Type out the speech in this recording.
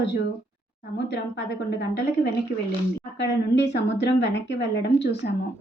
రోజు సముద్రం 11 గంటలకి వెనక్కి వెళ్ళింది. అక్కడ నుండి సముద్రం వెనక్కి వెళ్ళడం చూసాము.